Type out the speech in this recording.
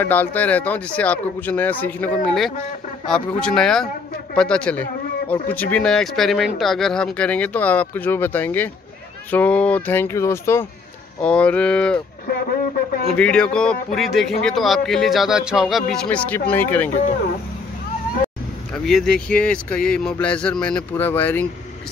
डालता ही रहता हूँ, जिससे आपको कुछ नया सीखने को मिले, आपको कुछ नया पता चले, और कुछ भी नया एक्सपेरिमेंट अगर हम करेंगे तो आपको जो बताएंगे। So thank you दोस्तों, और वीडियो को पूरी देखेंगे तो आपके लिए ज़्यादा अच्छा होगा, बीच में स्किप नहीं करेंगे तो। अब ये देखिए, इसका ये इमोबिलाइज़र मैंने पूरा वायरिंग।